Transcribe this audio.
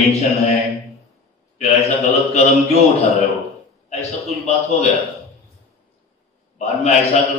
Tension है, फिर ऐसा गलत कदम क्यों उठा रहे हो, ऐसा कुछ बात हो गया। बाद में ऐसा।